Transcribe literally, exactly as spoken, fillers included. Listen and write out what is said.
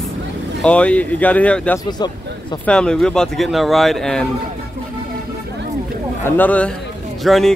Oh, you, you got it here. That's what's up. So family, we're about to get in our ride and another journey.